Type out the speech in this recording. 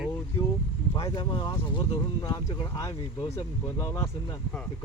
हो, त्यो पायजामा असा वर धरून आमच्याकडं आम्ही भाऊसाहेब फोन लावला असेल ना.